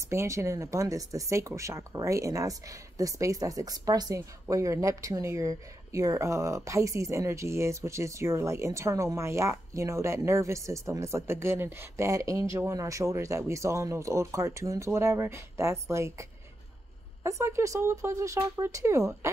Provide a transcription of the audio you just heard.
Expansion and abundance, the sacral chakra, right? And that's the space that's expressing where your Neptune or your Pisces energy is, which is your like internal Mayat, you know, that nervous system. It's like the good and bad angel on our shoulders that we saw in those old cartoons or whatever. That's like your solar plexus chakra too.